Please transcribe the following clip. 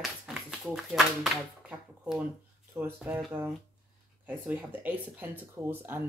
Pisces, Cancer, Scorpio. We have Capricorn, Taurus, Virgo. Okay, so we have the Ace of Pentacles and